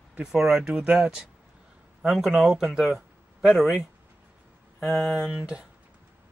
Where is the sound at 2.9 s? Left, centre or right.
Centre.